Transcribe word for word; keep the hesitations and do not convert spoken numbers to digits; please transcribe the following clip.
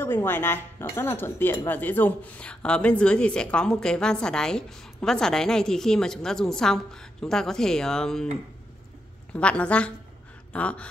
Bên ngoài này nó rất là thuận tiện và dễ dùng. Ở bên dưới thì sẽ có một cái van xả đáy. Van xả đáy này thì khi mà chúng ta dùng xong, chúng ta có thể uh, vặn nó ra. Đó.